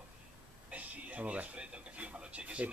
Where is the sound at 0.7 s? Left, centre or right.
Right.